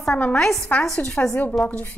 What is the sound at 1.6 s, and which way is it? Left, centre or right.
Speech, left.